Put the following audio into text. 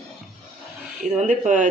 இது வந்து இப்போ.